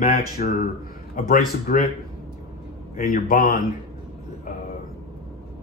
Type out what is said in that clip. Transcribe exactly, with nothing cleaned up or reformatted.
Match your abrasive grit and your bond uh,